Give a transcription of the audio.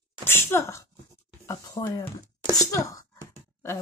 A plan.